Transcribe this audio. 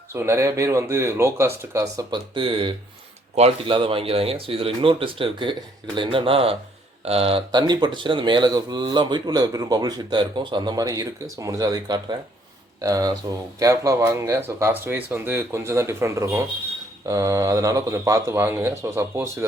So நிறையா பேர் வந்து லோ காஸ்ட்டுக்கு ஆசைப்பட்டு குவாலிட்டி இல்லாத வாங்கிறாங்க. ஸோ இதில் இன்னொரு டெஸ்ட் இருக்குது. இதில் என்னென்னா, தண்ணி பட்டுச்சுன்னா அந்த மேலே ஃபுல்லாக போயிட்டு உள்ள வெறும் பபுள் ஷீட் தான் இருக்கும். ஸோ அந்த மாதிரி இருக்குது. ஸோ முடிஞ்சால் அதை காட்டுறேன். ஸோ கேர்ஃபுல்லாக வாங்குங்க. So cost wise வந்து கொஞ்சம் தான் டிஃப்ரெண்ட் இருக்கும். அதனால் கொஞ்சம் பார்த்து வாங்குங்க. ஸோ சப்போஸ் இதை